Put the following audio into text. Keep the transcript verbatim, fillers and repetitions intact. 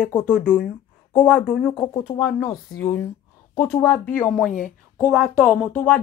Kó tó doyún, kó wá doyún kó kó tó wá nọ́ọ̀sì oyún, kó tún wá bí ọmọ yẹn, kó wá tọ́ ọmọ tó wá.